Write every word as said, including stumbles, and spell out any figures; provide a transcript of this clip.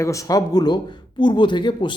দেখো, সবগুলো পূর্ব থেকে পশ্চিম।